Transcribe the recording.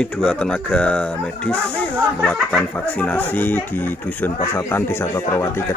Dua tenaga medis melakukan vaksinasi di Dusun Pasatan, Desa Cokrowati,